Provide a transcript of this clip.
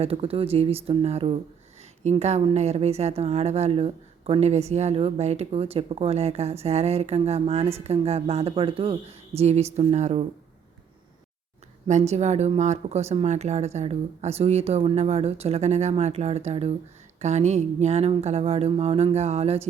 బ్రతుకుతూ జీవిస్తున్నారు. ఇంకా ఉన్న 20% ఆడవాళ్ళు కొన్ని విషయాలు బయటకు చెప్పుకోలేక శారీరకంగా, మానసికంగా బాధపడుతూ జీవిస్తున్నారు. మంచివాడు మార్పు కోసం మాట్లాడతాడు. అసూయతో ఉన్నవాడు చులకనగా మాట్లాడతాడు. కానీ జ్ఞానం కలవాడు మౌనంగా ఆలోచించి.